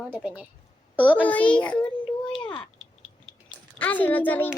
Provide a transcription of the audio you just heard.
จะเป็นไง เออมันขึ้น ขึ้นด้วยอ่ะ อ่ะเดี๋ยวเราจะรี